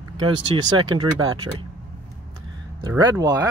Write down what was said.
goes to your secondary battery. The red wire